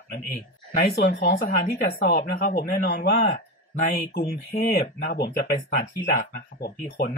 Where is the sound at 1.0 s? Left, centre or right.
Left.